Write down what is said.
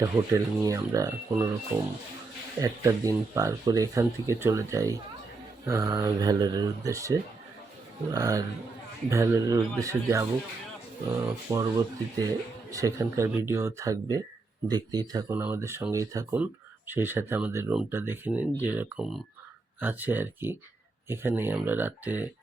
Hotel নিয়ে আমরা কোনো রকম একটা দিন পার করে এখান থেকে চলে যাই ভেলোরের উদ্দেশ্যে। আর ভেলোরের উদ্দেশ্যে যাব, পরবর্তীতে সেখানকার ভিডিও থাকবে, দেখতেই থাকুন, আমাদের সঙ্গেই থাকুন। সেই সাথে আমাদের রুমটা দেখে নিন যেরকম আছে আর কি। এখানেই আমরা রাত্রে।